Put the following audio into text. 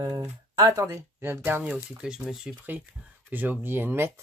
Ah, attendez, il y a le dernier aussi que je me suis pris, que j'ai oublié de mettre.